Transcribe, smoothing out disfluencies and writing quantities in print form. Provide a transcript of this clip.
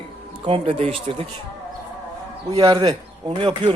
Komple değiştirdik. Bu yerde onu yapıyoruz.